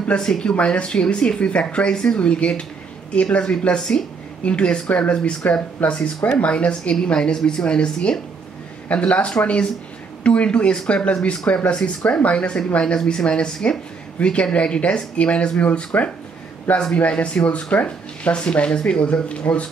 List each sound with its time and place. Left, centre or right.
0.2 s speech: left
8.8 s speech: left